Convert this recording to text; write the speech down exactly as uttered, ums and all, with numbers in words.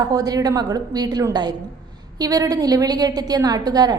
സഹോദരിയുടെ മകളും വീട്ടിലുണ്ടായിരുന്നു. ഇവരുടെ നിലവിളി കേട്ടെത്തിയ നാട്ടുകാരാണ്.